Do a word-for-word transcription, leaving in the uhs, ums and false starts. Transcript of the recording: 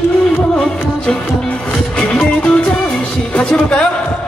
추억 가져가 그래도 잠시 같이 해볼까요?